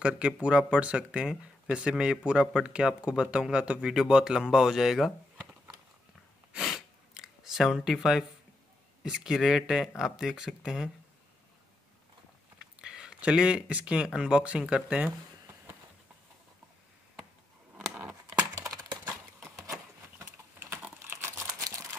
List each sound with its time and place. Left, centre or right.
0.0 s speech: centre
6.6 s a sound: centre
9.0 s speech: centre
12.5 s speech: centre
20.2 s typing: right
21.2 s crumpling: right
21.5 s camera: right